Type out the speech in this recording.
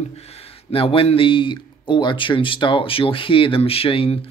Now when the auto tune starts, you'll hear the machine.